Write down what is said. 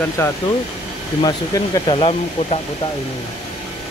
Satu dimasukin ke dalam kotak-kotak ini.